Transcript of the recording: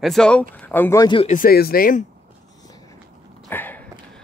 And so I'm going to say his name.